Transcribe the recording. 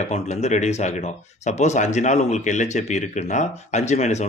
அக்கௌண்ட்லேருந்து ரெடியூஸ் ஆகிடும். சப்போஸ் 5 நாள் உங்களுக்கு LHAP இருக்குன்னா 5 - 1.